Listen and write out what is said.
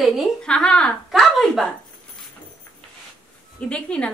गइनी। हाँ। का भइल बा? ये देखनी ना।